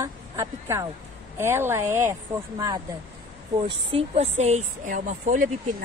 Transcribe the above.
Apical. Ela é formada por 5 a 6, é uma folha bipinada.